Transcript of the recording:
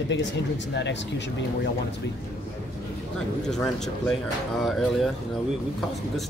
The biggest hindrance in that execution being where y'all want it to be? No, we just ran a trick play earlier. You know, we caught some good